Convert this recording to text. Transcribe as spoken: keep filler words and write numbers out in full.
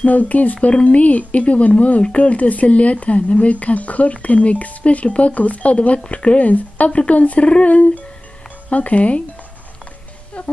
No gifts for me. If you want more, girl to Seliata and make a court and make special pockets out of apricorns. Apricorns rule. Okay.